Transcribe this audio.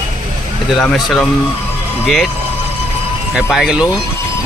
এইটো ৰামেশ্বৰম গেট পাই গ'লোঁ।